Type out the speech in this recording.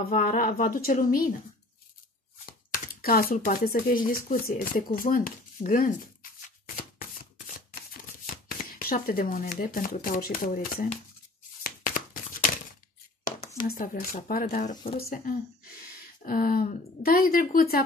Va aduce lumină. Cazul poate să fie și discuție. Este cuvânt, gând. 7 de monede pentru tauri și taurițe. Asta vrea să apară, dar apăruse. Dar e drăguț.